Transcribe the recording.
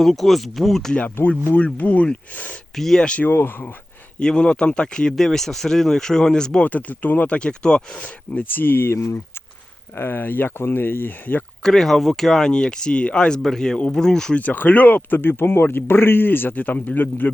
Молоко з бутля, буль-буль-буль, п'єш його, і воно там так і дивишся всередину, якщо його не збовтати, то воно так, як то ці, як вони, як крига в океані, як ці айсберги обрушуються, хльоп тобі по морді, бризь, а ти там бля-бля.